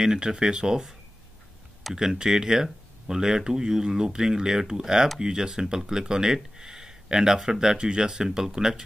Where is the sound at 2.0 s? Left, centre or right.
Centre.